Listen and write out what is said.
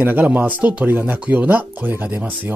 ながら回すと鳥が鳴くような声が出ますよ。